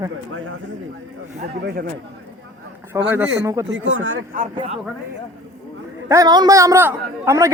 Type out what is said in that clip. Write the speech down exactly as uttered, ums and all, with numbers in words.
সবাই যাচ্ছে, নৌকা তুলতেছে। এই মামুন ভাই, আমরা আমরা।